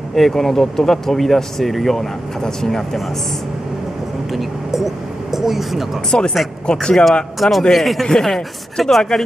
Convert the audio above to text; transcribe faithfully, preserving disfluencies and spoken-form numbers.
えー、このドットが飛び出しているような形になってます。本当にこう、こういうふうになんか、そうですね、こっち側なのでちょっと分かり